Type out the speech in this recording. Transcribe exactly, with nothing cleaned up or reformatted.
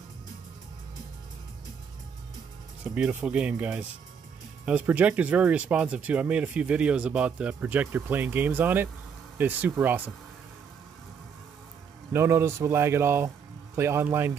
It's a beautiful game, guys. Now this projector is very responsive too. I made a few videos about the projector playing games on it. It's super awesome. No noticeable lag at all. Play online.